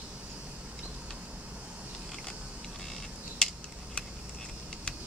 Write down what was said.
(no speech)